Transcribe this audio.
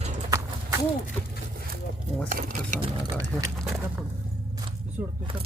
मस्त असा नाग आहे. सोडतो.